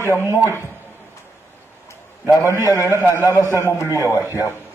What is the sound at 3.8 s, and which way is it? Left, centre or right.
Speech, left.